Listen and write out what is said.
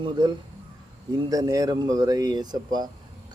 முதல் இந்த நேரம் வரை ஏசப்பா.